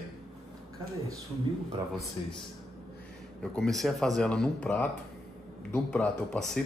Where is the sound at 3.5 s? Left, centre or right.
Centre.